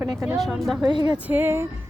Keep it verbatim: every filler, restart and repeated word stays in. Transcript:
এখানে সন্ধ্যা হয়ে গেছে।